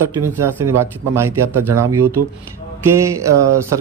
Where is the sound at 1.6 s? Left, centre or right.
Right.